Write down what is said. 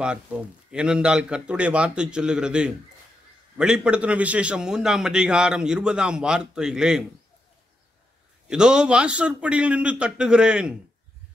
பார்ப்போம். ஏனென்றால் கர்த்தருடைய வார்த்தை சொல்லுகிறது, வெளிப்படுத்தின விசேஷம் 3ஆம் அதிகாரம் 20ஆம் வார்த்தையிலே, இதோ வாசற்படியில் நின்று தட்டுகிறேன்.